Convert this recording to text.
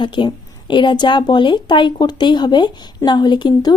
থাকে। এরা যা বলে তাই করতেই হবে, না হলে কিন্তু।